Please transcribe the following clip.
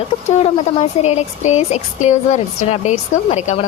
Welcome to நம்ம Tamil serial express. Exclusive instant அப்டேட்ஸ்க்கு மறக்காம.